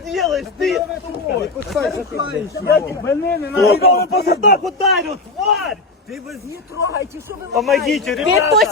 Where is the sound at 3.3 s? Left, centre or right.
Left.